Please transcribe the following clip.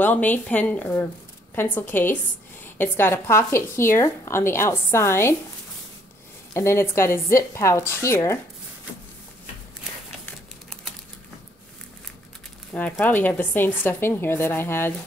Well-made pen or pencil case. It's got a pocket here on the outside, and then it's got a zip pouch here. And I probably have the same stuff in here that I had.